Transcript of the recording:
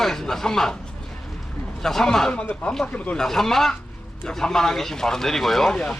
하겠습니다. 3만. 자, 3만. 자, 3만. 자, 3만 한 개씩 바로 내리고요.